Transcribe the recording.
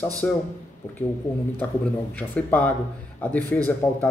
Porque o condomínio está cobrando algo que já foi pago, a defesa é pautada.